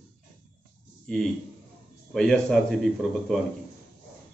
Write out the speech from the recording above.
ఈ వైఎస్ఆర్సీపీ ప్రభుత్వానికి.